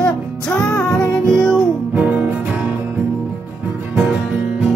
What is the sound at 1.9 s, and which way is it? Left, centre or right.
Music, right.